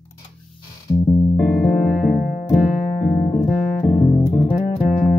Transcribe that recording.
(no speech)